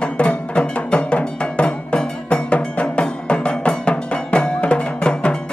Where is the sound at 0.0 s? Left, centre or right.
Left.